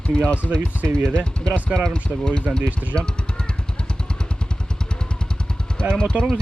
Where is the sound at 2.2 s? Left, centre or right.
Left.